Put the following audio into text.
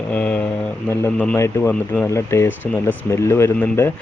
നന്നായിട്ട് വന്നിട്ട് നല്ല ടേസ്റ്റ്, നല്ല സ്മെല്ല് വരുന്നുണ്ട്.